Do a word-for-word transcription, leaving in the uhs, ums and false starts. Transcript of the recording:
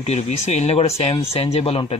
Fifty rupees. ఇల్లు కూడా same changeable ఉంటుంది.